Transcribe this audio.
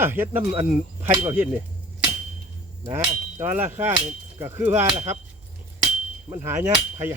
เฮ็ดน้ำอันไผ่ประเภทนี่ นะแต่ว่าราคานี่ก็คือว่าแหละครับ มันหายากไผ่